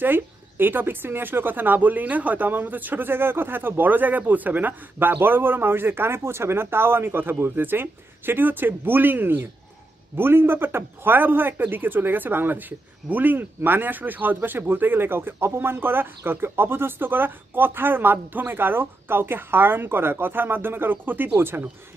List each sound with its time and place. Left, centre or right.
0.0 s a man's voice: right